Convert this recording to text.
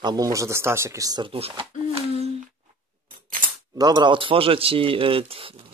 Albo może dostałaś jakieś serduszko. Dobra, otworzę ci.